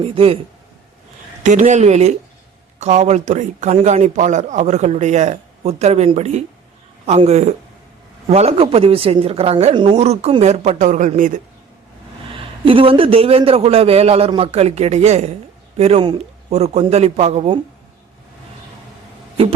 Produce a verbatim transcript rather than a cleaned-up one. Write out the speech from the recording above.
மீது திருநெல்வேலி காவல்துறை கண்காணிப்பாளர் அவர்களுடைய உத்தரவின்படி அங்கு வழக்கு பதிவு செஞ்சிருக்கிறாங்க நூறுக்கும் மேற்பட்டவர்கள் மீது. இது வந்து தேவேந்திரகுல வேளாளர் மக்களுக்கு இடையே பெரும் ஒரு கொந்தளிப்பாகவும்.